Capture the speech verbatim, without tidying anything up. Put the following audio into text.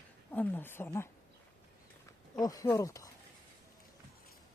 Ondan sonra oh yorulduk.